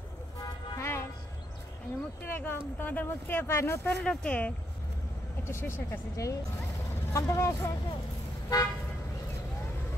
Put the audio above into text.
হ্যাঁ, আমি মুক্তি বেগম, তোমাদের মুক্তি আপা নতুন লোকে। একটু শেষের কাছে যাই। কান্ত ভাই, আসো আসো।